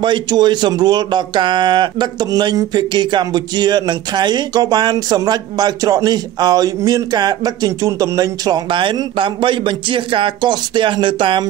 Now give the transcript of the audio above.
បីជួយសម្រួលដល់ការដឹកទំនិញភាគីកម្ពុជានិងថៃក៏បានសម្រេចបើកច្រកនេះឲ្យមានការដឹកជញ្ជូនទំនិញឆ្លងដែនដើម្បីបញ្ចៀសការកកស្ទះនៅតាម។